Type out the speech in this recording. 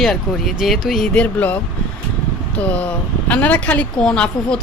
Share করি, যেহেতু ঈদের ব্লগ। তো আপনারা খালি কোন আপু।